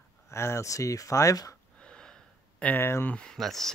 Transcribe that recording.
NLC5, and let's